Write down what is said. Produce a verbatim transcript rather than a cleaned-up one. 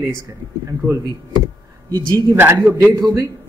Place करें, control we, ये जी की वैल्यू अपडेट हो गई।